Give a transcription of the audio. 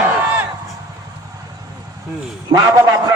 মা বাবা আপনার।